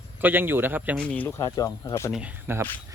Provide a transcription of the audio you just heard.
ก็ยังอยู่นะครับยังไม่มีลูกค้าจองนะครับคันนี้นะครับ